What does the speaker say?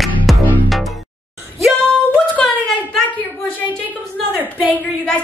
Yo, what's going on, guys? Back here, boy Shane Jacobs, another banger, you guys.